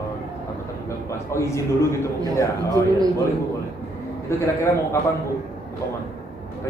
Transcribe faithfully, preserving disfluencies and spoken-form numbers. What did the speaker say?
Takutnya mengganggu kelas. Oh, izin dulu gitu mungkin ya. Ya, izin dulu, Oh, iya. Boleh Bu, izin dulu. Boleh. Itu kira-kira mau kapan, Bu? Komang?